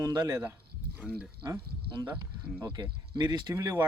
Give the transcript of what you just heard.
ఉందా లేదా? ఉంది. ఉందా? ఓకే. మీరు ఈ స్టిమ్లీ.